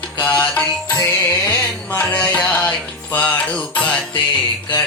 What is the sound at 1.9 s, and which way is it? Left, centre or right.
Music, centre.